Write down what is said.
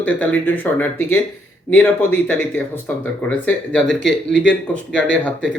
43 জন শরণার্থীকে নিরাপদে ইতালিতে হস্তান্তর করেছে, যাদেরকে লিবিয়ান কোস্টগার্ডের হাত থেকে।